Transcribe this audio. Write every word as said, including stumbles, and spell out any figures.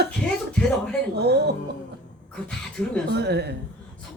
계속 대답을 하는 거야. 오. 그거 다 들으면서. 예, 예.